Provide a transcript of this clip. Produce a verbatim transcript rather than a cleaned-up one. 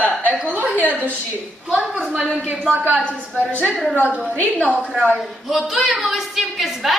Екологія душі. Конкурс малюнків і плакатів «Збережи природу рідного краю». Готуємо листівки з.